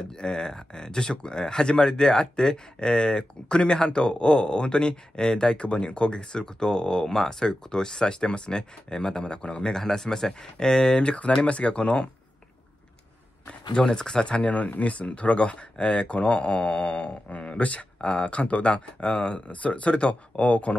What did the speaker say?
序始まりであって、クリミア半島を本当に大規模に攻撃することを、まあ、そういうことを示唆してますね。まだまだこの目が離せません。短くなりますが、この情熱草チャンネルのニュースのトラ川、この、ロシア、関東団、それと、この